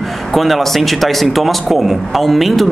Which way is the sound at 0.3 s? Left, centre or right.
Centre.